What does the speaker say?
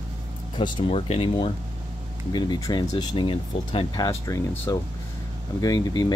custom work anymore. I'm going to be transitioning into full-time pastoring, and so I'm going to be